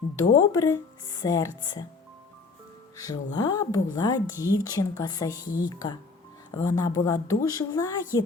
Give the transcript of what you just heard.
Добре серце. Жила була дівчинка Софійка. Вона була дуже лагідна.